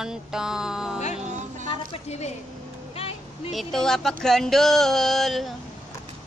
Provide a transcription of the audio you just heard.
Lontong. Itu apa gandul.